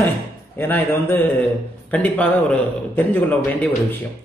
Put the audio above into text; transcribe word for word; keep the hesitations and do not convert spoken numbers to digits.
ஏன்னா இது வந்து கண்டிப்பாக ஒரு தெரிஞ்சு கொள்ள வேண்டிய ஒரு விஷயம்.